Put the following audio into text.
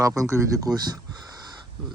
Царапинку від якогось.